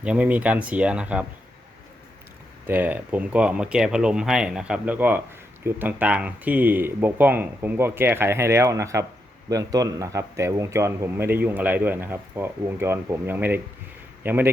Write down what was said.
ยังไม่มีการเสียนะครับ แต่ผมก็มาแก้พัดลมให้นะครับ แล้วก็จุดต่างๆที่บกพร่องผมก็แก้ไขให้แล้วนะครับ เบื้องต้นนะครับ แต่วงจรผมไม่ได้ยุ่งอะไรด้วยนะครับ เพราะวงจรผมยังไม่ได้